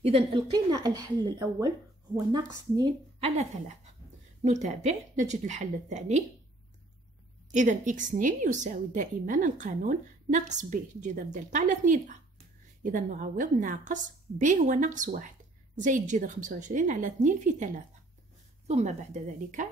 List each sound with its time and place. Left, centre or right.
0.0 s a woman's voice: right
3.2 s a woman's voice: right
7.5 s a woman's voice: right
18.7 s a woman's voice: right